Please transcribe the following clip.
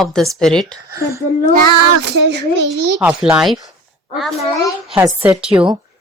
Of the Spirit For the law of the Spirit of life of life has set you.